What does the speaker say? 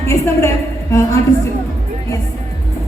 Yes, നമ്മുടെ artist. Yes.